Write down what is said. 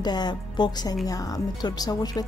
እንደ ቦክሰኛ የምትወዱ ሰዎች።